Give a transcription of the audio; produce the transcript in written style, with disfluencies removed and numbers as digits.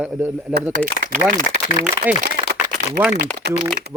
എല്ലാവരും കൈ. 1 2 1 2.